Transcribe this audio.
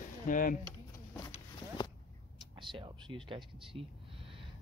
I set up so you guys can see.